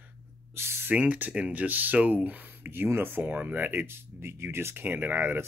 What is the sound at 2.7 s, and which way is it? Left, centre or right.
Speech, right.